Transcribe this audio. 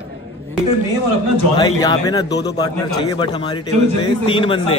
भाई यहाँ पे ना दो दो पार्टनर चाहिए, बट हमारी टेबल पे 3 बंदे।